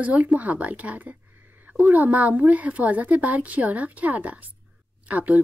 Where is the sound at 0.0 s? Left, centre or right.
Right.